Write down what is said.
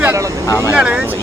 ആ.